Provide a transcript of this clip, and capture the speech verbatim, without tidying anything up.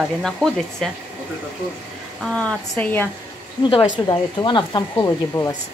Знаходиться. Вот это тоже. А, це я. Ну, давай сюди, эту. Вона там в холоді була.